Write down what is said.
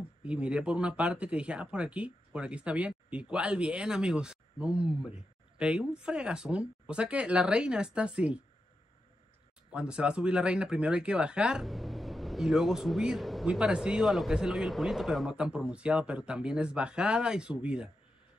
Y miré por una parte que dije, ah, por aquí está bien. ¿Y cuál bien, amigos? No, hombre. Pegué un fregazón. O sea que la reina está así. Cuando se va a subir la reina, primero hay que bajar y luego subir. Muy parecido a lo que es el hoyo del culito, pero no tan pronunciado. Pero también es bajada y subida.